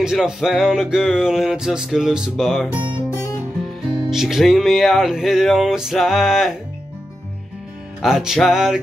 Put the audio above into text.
And I found a girl in a Tuscaloosa bar. She cleaned me out and hit it on the slide. I tried to